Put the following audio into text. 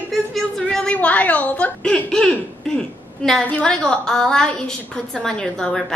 This feels really wild. Now, if you want to go all out, you should put some on your lower back.